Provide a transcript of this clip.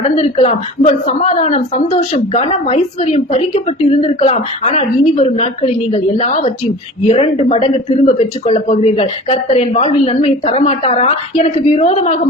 நடந்திருக்கலாம். உங்கள் சமாதானம், சந்தோஷம், கனம், ஐஸ்வர்யம் பறிக்கப்பட்டு இருந்திருக்கலாம். ஆனால் இனி வரும் நாட்களில் நீங்கள் எல்லாவற்றையும் 2 மடங்கு திரும்ப பெற்றுக் கொள்ளப் போகிறீர்கள். கர்த்தர் என் வாழ்வில் நன்மை தரமாட்டாரா? எனக்கு விரோதமாக.